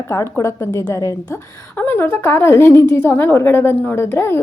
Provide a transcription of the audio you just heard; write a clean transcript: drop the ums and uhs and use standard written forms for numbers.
Card ಕೊಡೋಕೆ ಬಂದಿದ್ದಾರೆ ಅಂತ. ಆಮೇಲೆ ನೋಡಿದ್ರೆ ಕಾರ್ ಅಲ್ಲೇ ನಿಂತಿತ್ತು. ಆಮೇಲೆ ಹೊರಗಡೆ ಬಂದು ನೋಡಿದ್ರೆ.